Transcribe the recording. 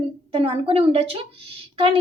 తను అనుకుని ఉండొచ్చు. కానీ.